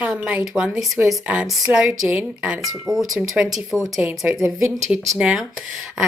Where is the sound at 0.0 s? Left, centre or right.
Centre.